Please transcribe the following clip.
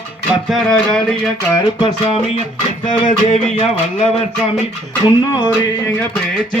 பத்தரகாளிய கருப்பசாமிய எத்தவ தேவியா வல்லவர் சாமி முன்னோரு எங்க பேச்சு.